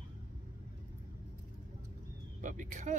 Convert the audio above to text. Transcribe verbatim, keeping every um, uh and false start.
But because